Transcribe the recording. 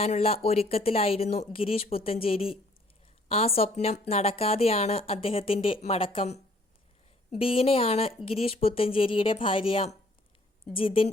ഒരുക്കത്തിലായിരുന്നു ഗിരീഷ് പുത്തഞ്ചേരി. ആ സ്വപ്നം നടക്കാതെയാണ് അദ്ദേഹത്തിന്റെ മടക്കം. ബീനയാണ് ഗിരീഷ് പുത്തഞ്ചേരിയുടെ ഭാര്യ. ജിതിൻ.